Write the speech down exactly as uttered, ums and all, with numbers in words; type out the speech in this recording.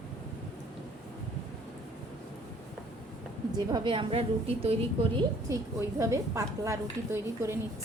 যেভাবে আমরা রুটি তৈরি করি ঠিক ওইভাবে পাতলা রুটি তৈরি করে নিচ্ছি।